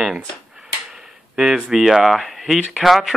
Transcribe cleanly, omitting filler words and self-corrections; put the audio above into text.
There's the heat cartridge.